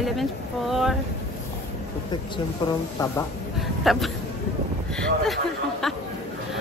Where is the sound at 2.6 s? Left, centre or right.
Centre.